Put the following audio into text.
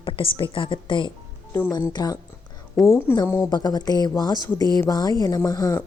ಪಠಿಸಬೇಕಾಗತ್ತೆ. ಮಂತ್ರ: ಓಂ ನಮೋ ಭಗವತೆ ವಾಸುದೇವಾಯ ನಮಃ.